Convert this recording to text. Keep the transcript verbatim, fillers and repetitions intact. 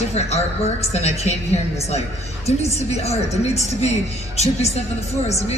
Different artworks, and I came here and was like, there needs to be art, there needs to be trippy stuff in the forest, there needs